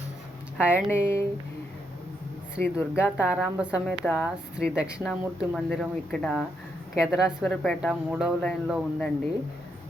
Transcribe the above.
Hi అండి. శ్రీ దుర్గా తారాంబ సమేత శ్రీ దక్షిణామూర్తి మందిరం ఇక్కడ కేదారేశ్వరపేట 3వ లైన్లో ఉందండి.